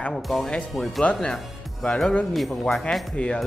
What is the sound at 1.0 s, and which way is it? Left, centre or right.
A man's voice, left.